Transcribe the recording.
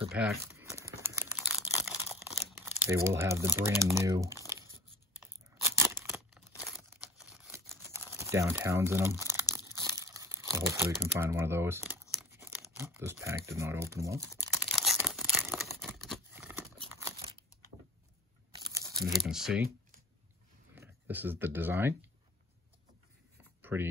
Pack. They will have the brand new downtowns in them. So hopefully you can find one of those. This pack did not open well. As you can see, this is the design. Pretty